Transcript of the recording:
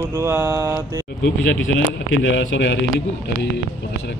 Dua, tiga. Bu, bisa dijelaskan agenda sore hari ini, Bu, dari Polres?